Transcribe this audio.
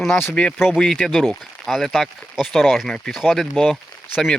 Вона собі пробує йти до рук, але так осторожно підходить, бо самі.